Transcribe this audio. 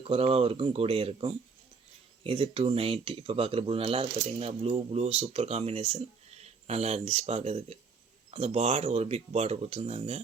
குறவாகவும் இருக்கும், கூட இருக்கும். இது 290. இப்போ பார்க்குற ப்ளூ நல்லா இருக்கு பார்த்தீங்களா? Blue blue super combination நல்லா இருந்துச்சு பார்க்கறதுக்கு. அந்த பார்டர் ஒரு பிக் பார்டர் கொடுத்துருந்தாங்க.